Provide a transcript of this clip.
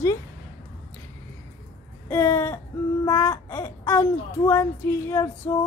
I'm 20 years old.